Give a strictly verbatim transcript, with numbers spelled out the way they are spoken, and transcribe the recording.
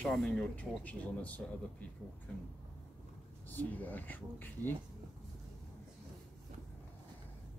Shining your torches on it so other people can see the actual key.